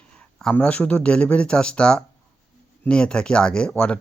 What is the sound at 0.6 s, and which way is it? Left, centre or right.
Speech, left.